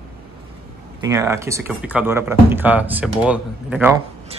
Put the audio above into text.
Tem aqui, esse aqui é o picadora pra picar cebola, bem legal.